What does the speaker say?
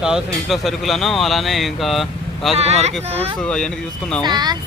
కావాల్సిన ఇంట్లో సరుకులను అలానే ఇంకా రాజకుమార్కి ఫ్రూట్స్ అవన్నీ తీసుకున్నాము.